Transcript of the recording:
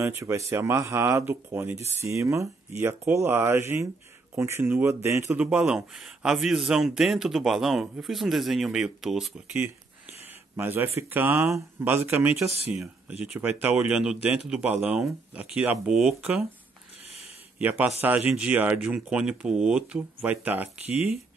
Vai ser amarrado o cone de cima e a colagem continua dentro do balão. A visão dentro do balão, eu fiz um desenho meio tosco aqui, mas vai ficar basicamente assim, ó. A gente vai estar olhando dentro do balão, aqui a boca, e a passagem de ar de um cone para o outro vai estar aqui.